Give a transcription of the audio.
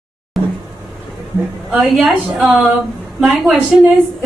Yash, my question is,